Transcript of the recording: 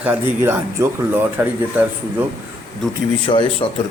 একাধিক রাজযোগ, লটারি জেতার সুযোগ, দুটি বিষয়ে সতর্ক।